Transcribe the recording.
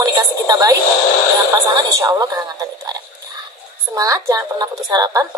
Komunikasi kita baik dengan pasangan, insya Allah kehangatan itu ada. Semangat, jangan pernah putus harapan.